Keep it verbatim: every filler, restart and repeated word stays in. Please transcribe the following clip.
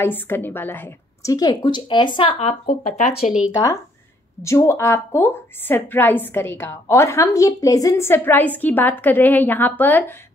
करने वाला है, ठीक है। कुछ ऐसा आपको पता चलेगा जो आपको सरप्राइज करेगा। और हम ये प्लेजेंट सरप्राइज की बात कर रहे हैं यहाँ पर।